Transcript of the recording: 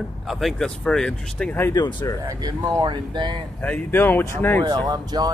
I think that's very interesting. How you doing, sir? Yeah, good morning, Dan. How you doing? What's your name, sir? I'm John.